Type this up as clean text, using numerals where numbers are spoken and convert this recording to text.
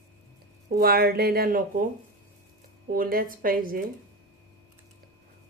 वाळलेल्या नको, ओल्याच पाहिजे.